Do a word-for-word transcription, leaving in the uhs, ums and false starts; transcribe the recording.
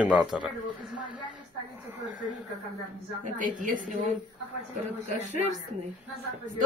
Терминатора. Опять, если он короткошерстный,